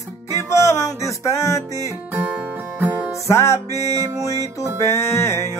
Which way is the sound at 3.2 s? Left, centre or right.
Left.